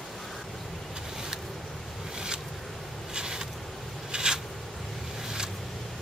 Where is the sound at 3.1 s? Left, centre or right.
Centre.